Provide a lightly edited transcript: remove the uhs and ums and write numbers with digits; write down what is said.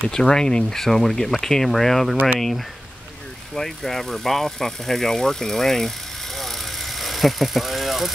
It's raining, so I'm going to get my camera out of the rain. Your slave driver or boss not to have you all work in the rain. Well,